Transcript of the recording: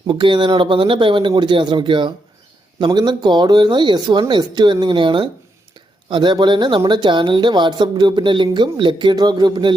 Book ചെയ്യുന്നതിനോടൊപ്പം തന്നെ പേയ്മെൻറ്റും കൂടി ചെയ്യാൻ ശ്രമിക്കുക. നമുക്കിന്ന് കോഡ് വരുന്നത് S1 S2 എന്നിങ്ങനെയാണ്. അതേപോലെ തന്നെ നമ്മുടെ ചാനലിന്റെ വാട്സപ്പ് ഗ്രൂപ്പിന്റെ ലിങ്കും ലക്കി ഡ്രോ ഗ്രൂപ്പിന്റെ